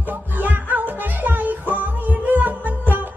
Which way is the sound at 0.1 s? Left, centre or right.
Right.